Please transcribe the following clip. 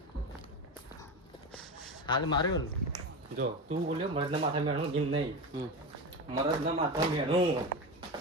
હાલ માર્યો ને, જો તું બોલ્યો મરદના માથા મેણું, એમ નહીં. મરદના માથા મેણું.